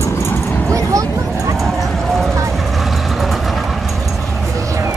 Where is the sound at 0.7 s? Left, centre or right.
Right.